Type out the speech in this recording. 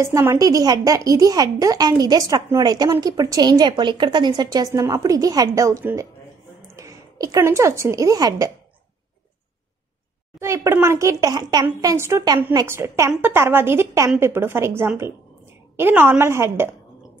చేస్తున్నామంటే ఇది head and ఇదే స్ట్రక్ట్ నోడ్ అయితే మనకి ఇప్పుడు చేంజ్ అయిపోవాలి. ఇక్కడ కదా ఇన్సర్ట్ చేస్తున్నాం, అప్పుడు ఇది హెడ్ అవుతుంది. ఇక్కడ నుంచి వచ్చింది, ఇది హెడ్. సో ఇప్పుడు మనకి temp tends to temp next, temp తర్వాత ఇది టెంప్. ఇప్పుడు ఫర్ ఎగ్జాంపుల్ ఇది నార్మల్ హెడ్.